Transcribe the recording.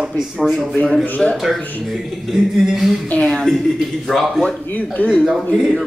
To be free to be themselves. And what you do in your